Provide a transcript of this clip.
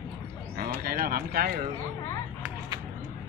Rồi cây đó hỏng trái rồi.